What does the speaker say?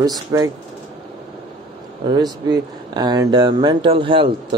Respite and mental health.